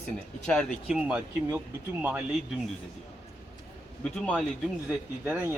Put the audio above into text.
İçeride kim var kim yok bütün mahalleyi dümdüz ediyor. Bütün mahalleyi dümdüz ettiği denen.